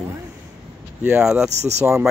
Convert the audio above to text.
Yeah, that's the song.